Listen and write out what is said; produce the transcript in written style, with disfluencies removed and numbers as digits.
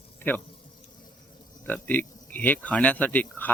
ठेव. तर ती हे खाण्यासाठी.